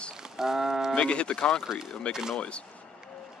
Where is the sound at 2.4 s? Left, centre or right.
Left.